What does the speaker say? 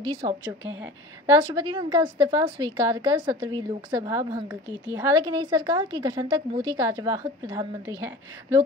सौंप चुके हैं। राष्ट्रपति ने उनका इस्तीफा स्वीकार कर 17वीं लोकसभा भंग की थी। हालांकि नई सरकार के गठन तक मोदी कार्यवाहक प्रधानमंत्री हैं।